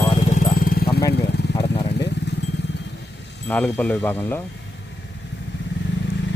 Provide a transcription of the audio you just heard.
వారి జత కంబైన్డ్ ఆడుతున్నారండి నాలుగు పళ్ళ విభాగంలో.